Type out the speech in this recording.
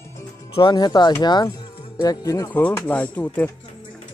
Chuan hetah hian ek in khur lai tute.